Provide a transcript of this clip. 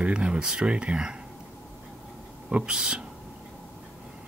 I didn't have it straight here. Oops.